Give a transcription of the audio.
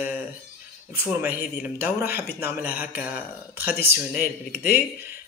الفورمة هذه المدوره، حبيت نعملها هكا traditionnelle بالكدا.